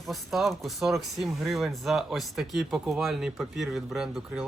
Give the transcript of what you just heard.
Поставку 47 гривень за ось такий пакувальний папір від бренду Крила.